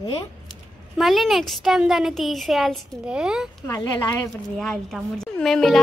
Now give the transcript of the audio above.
మళ్ళీ next time దాన్ని తీసేయాల్సిందే. మళ్ళీ ఎలా ఇప్పుడు తీయాలి తమ్ముడు. మేము ఇలా.